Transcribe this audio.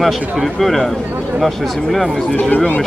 Наша территория, наша земля, мы здесь живем.